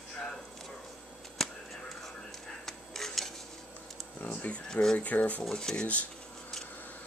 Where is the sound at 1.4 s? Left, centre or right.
Centre.